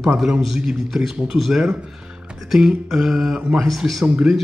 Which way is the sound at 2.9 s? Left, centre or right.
Centre.